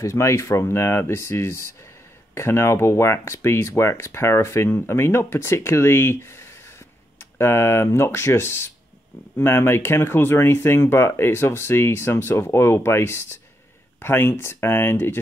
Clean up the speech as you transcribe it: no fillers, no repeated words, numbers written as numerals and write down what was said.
Is made from. Now this is carnauba wax, beeswax, paraffin. I mean, not particularly noxious man-made chemicals or anything, but it's obviously some sort of oil-based paint, and it just